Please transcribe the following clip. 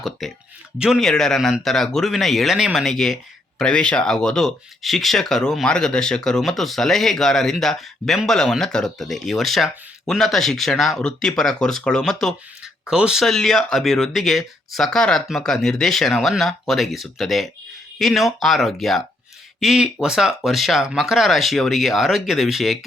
ಹಾಕುತ್ತೆ. ಜೂನ್ 2ರ ನಂತರ ಗುರುವಿನ ಏಳನೇ ಮನೆಗೆ ಪ್ರವೇಶ ಆಗೋದು ಶಿಕ್ಷಕರು, ಮಾರ್ಗದರ್ಶಕರು ಮತ್ತು ಸಲಹೆಗಾರರಿಂದ ಬೆಂಬಲವನ್ನು ತರುತ್ತದೆ. ಈ ವರ್ಷ ಉನ್ನತ ಶಿಕ್ಷಣ, ವೃತ್ತಿಪರ ಕೋರ್ಸ್ಗಳು ಮತ್ತು ಕೌಶಲ್ಯ ಅಭಿವೃದ್ಧಿಗೆ ಸಕಾರಾತ್ಮಕ ನಿರ್ದೇಶನವನ್ನು ಒದಗಿಸುತ್ತದೆ. ಇನ್ನು ಆರೋಗ್ಯ. ಈ ಹೊಸ ವರ್ಷ ಮಕರ ರಾಶಿಯವರಿಗೆ ಆರೋಗ್ಯದ ವಿಷಯಕ್ಕೆ.